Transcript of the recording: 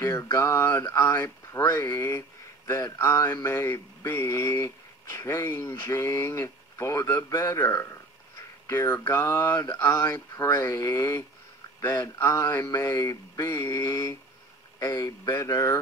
Dear God, I pray that I may be changing for the better. Dear God, I pray that I may be a better.